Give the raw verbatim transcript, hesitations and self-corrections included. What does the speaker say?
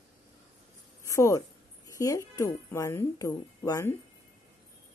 four. Here two, one, two, one.